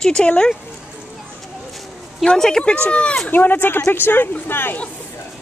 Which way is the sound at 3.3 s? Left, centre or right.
Left.